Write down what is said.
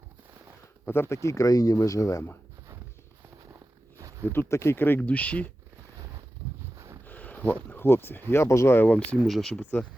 Оце в такій країні ми живемо. І тут такий крик душі. Ладно, хлопці, я бажаю вам всім уже, щоб це.